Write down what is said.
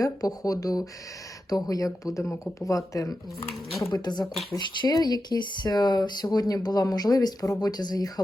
По ходу того, як будемо купувати, робити закупи ще якісь. Сьогодні була можливість, по роботі заїхала.